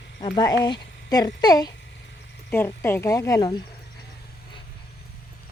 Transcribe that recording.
Aba eh, 30. 30, kaya ganon.